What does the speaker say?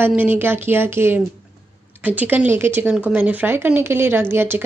बाद मैंने क्या किया कि चिकन लेके चिकन को मैंने फ्राई करने के लिए रख दिया। चिकन।